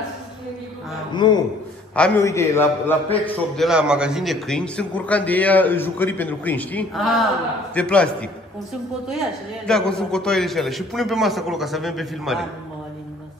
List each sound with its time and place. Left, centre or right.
1.1 s a man's voice: centre